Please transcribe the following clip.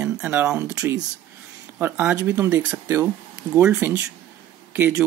And around the trees. और आज भी तुम देख सकते हो गोल्डफिंच के जो